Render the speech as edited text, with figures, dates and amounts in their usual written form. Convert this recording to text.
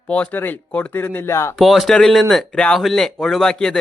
പോസ്റ്ററിൽ കൊടുത്തിരുന്നില്ല. പോസ്റ്ററിൽ നിന്ന് രാഹുലിനെ ഒഴിവാക്കിയത്.